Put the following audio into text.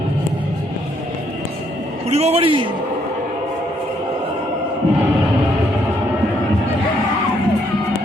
উড়ি বাবারি।